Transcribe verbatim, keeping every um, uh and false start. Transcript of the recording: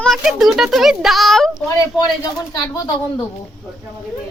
আমাকে দুটো তুমি দাও। পরে পরে যখন কাটবো তখন দেবো।